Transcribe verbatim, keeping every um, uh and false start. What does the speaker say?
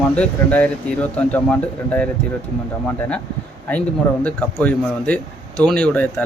ஆண்டு, ரெண்டாயிரத்தி இருபத்தொன்றாம் ஆண்டு, ரெண்டாயிரத்தி இருபத்தி மூன்றாம் ஆண்டு என ஐந்து முறை வந்து கப்பையுமே வந்து தோனியுடைய.